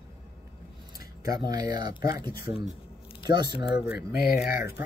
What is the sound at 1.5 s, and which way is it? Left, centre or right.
Speech, centre.